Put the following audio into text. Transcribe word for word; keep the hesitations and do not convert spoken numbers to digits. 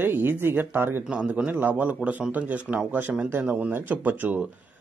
ఈజీగా టార్గెట్ను అందుకుని లాభాలు కూడా సొంతం చేసుకునే అవకాశం ఎంతైనా ఉందని చెప్పొచ్చు.